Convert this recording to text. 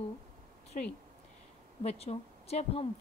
3। बच्चों, जब हम